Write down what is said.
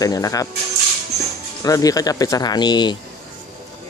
เนี่ยนะครับ เริ่มที่ก็จะปิดสถานี